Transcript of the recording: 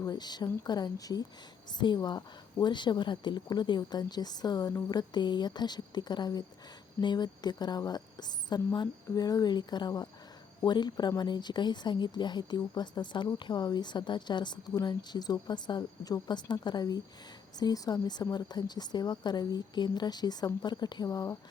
शंकरांची सेवा, वर्षभरातील कुलदेवतांचे सण व्रते यथाशक्ती करावेत. नैवेद्य करावा. सन्मान वेळोवेळी करावा. वरीलप्रमाणे जी काही सांगितली आहे ती उपासना चालू ठेवावी. सदाचार सद्गुणांची जोपासना करावी. श्री स्वामी समर्थांची सेवा करावी. केंद्राशी संपर्क ठेवावा.